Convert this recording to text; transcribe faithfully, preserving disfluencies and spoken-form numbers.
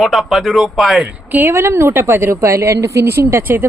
నూట పది రూపాయలు. కేవలం నూట పది రూపాయలు. And finishing touch అయితే.